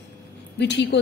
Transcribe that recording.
भी ठीक।